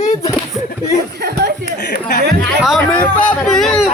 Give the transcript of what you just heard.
আমি পাপি।